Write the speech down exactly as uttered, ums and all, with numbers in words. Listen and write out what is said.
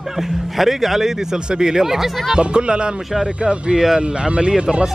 حريقة على ايدي سلسبيل. يلا طب كلها الآن مشاركة في عملية الرسم.